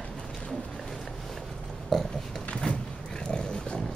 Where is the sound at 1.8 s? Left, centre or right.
Centre.